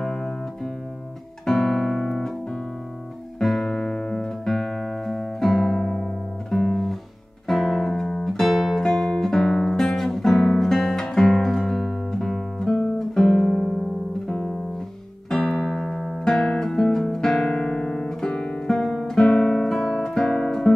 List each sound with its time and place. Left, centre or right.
0.0 s music: centre
1.4 s music: centre
3.3 s music: centre
8.8 s music: centre
10.6 s guitar: centre
15.2 s music: centre